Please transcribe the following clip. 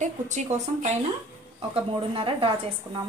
కుర్చీ కోసం పైన ఒక 3.5 డ్రా చేసుకున్నాము.